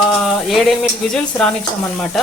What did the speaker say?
7-8 whistles రానిచ్చామన్నమాట.